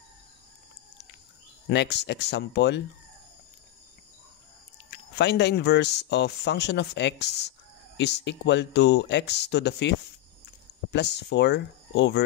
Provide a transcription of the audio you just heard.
Next example. Find the inverse of function of x is equal to x to the fifth plus 4 over